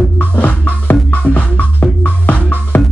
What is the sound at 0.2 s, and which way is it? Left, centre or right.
Music, left.